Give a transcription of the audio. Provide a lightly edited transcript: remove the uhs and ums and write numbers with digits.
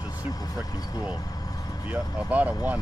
Is super freaking cool. The Avata 1